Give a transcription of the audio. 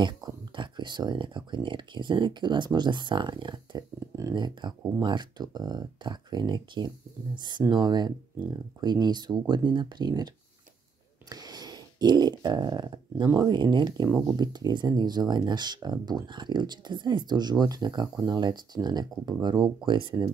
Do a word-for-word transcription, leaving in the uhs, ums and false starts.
Nekom takve su ovdje nekako energije. Za neke od vas možda sanjate nekako u martu e, takve neke snove koji nisu ugodni, na primjer. Ili e, nam ove energije mogu biti vezane uz ovaj naš bunar. Ili ćete zaista u životu nekako naletiti na neku babarogu koje se ne